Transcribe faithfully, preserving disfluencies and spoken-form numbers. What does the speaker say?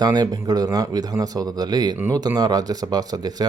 ತಾನೇ ಬೆಂಗಳೂರಿನ ವಿಧಾನಸೌಧದಲ್ಲಿ ನೂತನ ರಾಜ್ಯಸಭಾ ಸದಸ್ಯ.